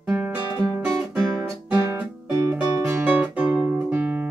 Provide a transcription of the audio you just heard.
(no speech)